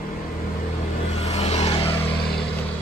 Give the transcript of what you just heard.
(no speech)